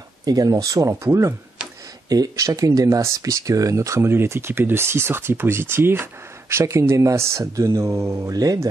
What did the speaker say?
Également sur l'ampoule. Et chacune des masses, puisque notre module est équipé de 6 sorties positives, chacune des masses de nos LED.